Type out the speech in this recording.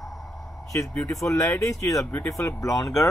She's beautiful lady. She's a beautiful blonde girl.